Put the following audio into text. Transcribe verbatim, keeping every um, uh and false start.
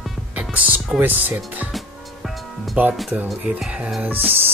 Exquisite bottle. It has